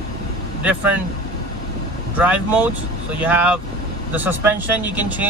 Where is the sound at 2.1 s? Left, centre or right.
Centre.